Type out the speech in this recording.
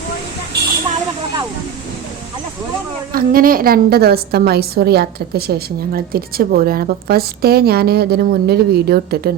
അങ്ങനെ 2 ദിവസത്തെ മൈസൂർ യാത്രയ്ക്ക് ശേഷം ഞങ്ങൾ തിരിച്ചു പോരുകയാണ്. അപ്പോൾ ഫസ്റ്റ് ഡേ ഞാൻ ഇതിന് മുന്നൊരു വീഡിയോ ഇട്ടിട്ടുണ്ട്.